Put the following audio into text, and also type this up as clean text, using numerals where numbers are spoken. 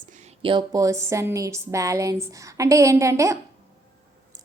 Your person needs balance. అంటే ఏంటంటే,